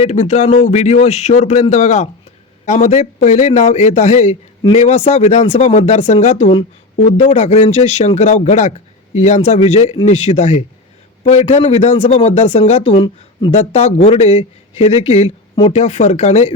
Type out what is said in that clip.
मित्रांनो, व्हिडिओ शेवटपर्यंत बघा. यामध्ये पहिले नाव येत आहे नेवासा विधानसभा मतदारसंघातून उद्धव ठाकरेंचे शंकरराव गडाख यांचा विजय निश्चित आहे. पैठण विधानसभा मतदारसंघातून दत्ता गोर्डे हे देखील मोठ्या फरकाने.